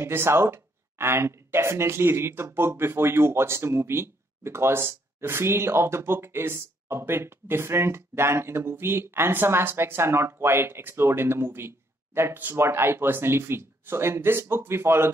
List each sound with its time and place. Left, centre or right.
0.0 s speech: right